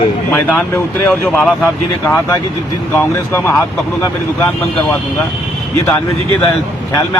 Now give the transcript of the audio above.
मैदान में उतरे और जो बाला साहब जी ने कहा था कि जिस दिन कांग्रेस का मैं हाथ पकड़ूंगा, मेरी दुकान बंद करवा दूंगा, ये दानवे जी के ख्याल में।